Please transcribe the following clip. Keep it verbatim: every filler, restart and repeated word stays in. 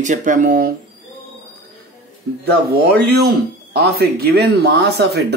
చెప్పాము? The volume of a given mass of a.